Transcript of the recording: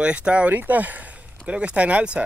Está ahorita, creo que está en alza.